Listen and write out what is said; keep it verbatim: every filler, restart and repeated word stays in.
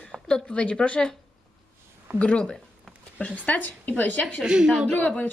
Do odpowiedzi proszę. Gruby. Proszę wstać i powiedzieć, jak się rozpętała druga wojna.